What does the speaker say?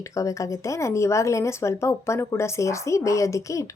ಇಟ್ಕೋಬೇಕಾಗುತ್ತೆ. ನಾನು ಇವಾಗಲೇ ಸ್ವಲ್ಪ ಉಪ್ಪನ್ನು ಕೂಡ ಸೇರಿಸಿ ಬೇಯೋದಕ್ಕೆ.